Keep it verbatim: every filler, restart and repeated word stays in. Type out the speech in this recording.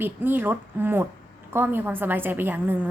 ปิดหนี้รถหมด ก็มีความสบายใจไปอย่างหนึ่ง